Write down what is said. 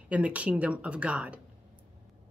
in the kingdom of God.